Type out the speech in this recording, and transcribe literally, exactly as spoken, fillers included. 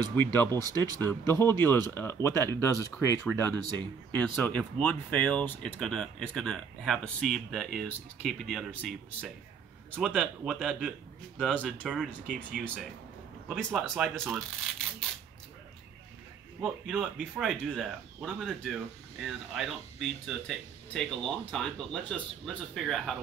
We double stitch them. The whole deal is uh, what that does is creates redundancy. And so if one fails, it's gonna it's gonna have a seam that is keeping the other seam safe. So what that what that do, does in turn is it keeps you safe. Let me sli- slide this on. Well, you know what? Before I do that, what I'm gonna do, and I don't mean to take take a long time, but let's just let's just figure out how to.